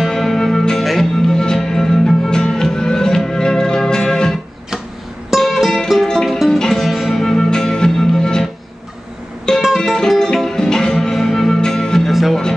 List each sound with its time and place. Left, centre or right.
0.1 s music: centre
1.2 s music: centre
5.5 s music: centre
7.2 s music: centre
9.5 s music: centre
12.1 s music: centre